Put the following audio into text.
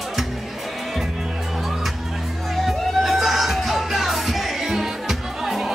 The final countdown came.